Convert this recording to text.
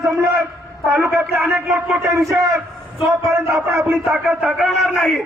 जमलोय. तालुक्यातले अनेक मोठमोठे विषय आहेत. जोपर्यंत आपण आपली ताकद दाखवणार नाही.